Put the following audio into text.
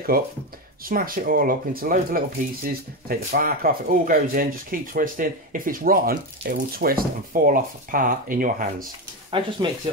Up, smash it all up into loads of little pieces, take the bark off, it all goes in, just keep twisting. If it's rotten, it will twist and fall off apart in your hands. And just mix it.